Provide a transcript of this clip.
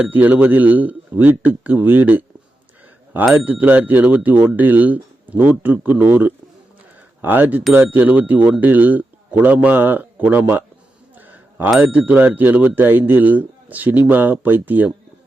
1970இல் வீட்டுக்கு வீடு, 1971இல் 100க்கு 100, 1971இல் குலமா குணமா, 1975இல் சினிமா பைத்தியம்.